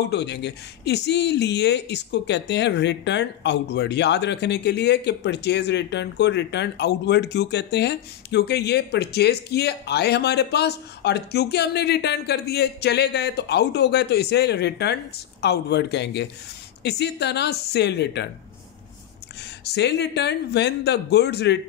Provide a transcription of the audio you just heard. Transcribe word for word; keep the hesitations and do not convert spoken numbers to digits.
हो जाएंगे। इसीलिए इसको कहते हैं रिटर्न आउटवर्ड। याद रखने के लिए कि परचेज रिटर्न को रिटर्न आउटवर्ड क्यों कहते हैं, क्योंकि ये परचेज किए आए हमारे पास और क्योंकि हमने रिटर्न कर दिए चले गए तो आउट हो गए, तो इसे रिटर्न आउटवर्ड कहेंगे। इसी तरह sale return, sale return when the goods।